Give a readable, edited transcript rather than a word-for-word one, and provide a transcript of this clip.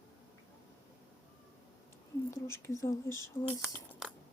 Трошки залишилось.